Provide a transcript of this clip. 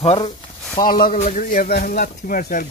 ঘর পাওয়ার লগে লগে এ লাথি মারছে আর।